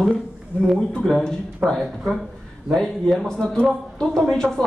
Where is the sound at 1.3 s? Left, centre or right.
Centre.